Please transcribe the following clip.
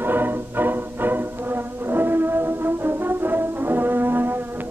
(no speech)